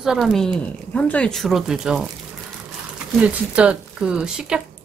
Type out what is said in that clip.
사람이 현저히 줄어들죠. 근데 진짜 그 식약.